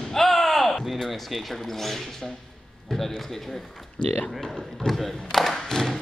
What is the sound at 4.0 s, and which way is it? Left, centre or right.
Speech, left.